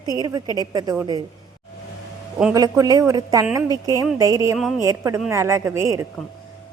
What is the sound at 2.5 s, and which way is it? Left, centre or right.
A woman's voice, centre.